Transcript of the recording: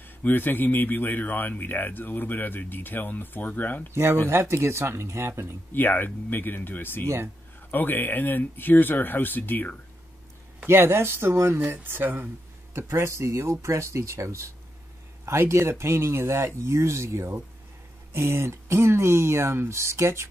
We were thinking maybe later on we'd add a little bit of other detail in the foreground. Yeah, we'll have to get something happening. Yeah, make it into a scene. Yeah. Okay, and then here's our House of Deer. Yeah, that's the one that's the Prestige, the old Prestige house. I did a painting of that years ago, and in the sketch